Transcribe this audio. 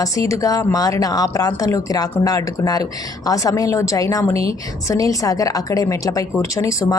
మసీదుగా మారిన ఆ ప్రాంతంలోకి రాకుండా అడ్డుకున్నారు. ఆ సమయంలో జైనాముని సునీల్ సాగర్ అక్కడే మెట్లపై కూర్చొని సుమారు